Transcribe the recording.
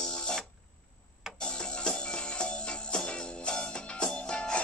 (no speech)